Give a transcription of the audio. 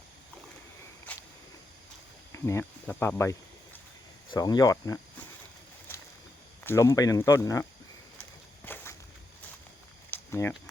เนี่ยสภาพใบ สองยอดนะ ล้มไปหนึ่งต้นนะ เนี่ย